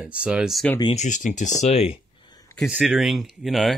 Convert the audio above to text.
So it's going to be interesting to see, considering, you know,